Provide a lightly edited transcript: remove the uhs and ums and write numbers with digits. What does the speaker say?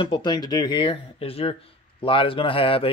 Simple thing to do here is your light is going to have a